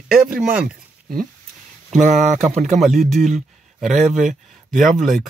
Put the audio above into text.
Every month, Kuna company kama Lidl, Rewe, they have like